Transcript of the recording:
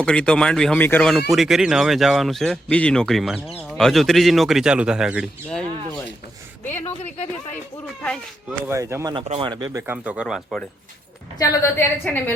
નોકરી તો માંડવી હમી કરવાનું પૂરી કરીને હવે જવાનું છે બીજી નોકરીમાં. હજુ ત્રીજી નોકરી ચાલુ થાય આગળ. બે નોકરી કરીએ તો એ પૂરું થાય. તો ભાઈ, જમાના પ્રમાણે બે બે કામ તો કરવા જ પડે. ચાલો, તો અત્યારે છે ને મેં.